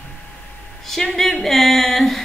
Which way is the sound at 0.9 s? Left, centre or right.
Centre.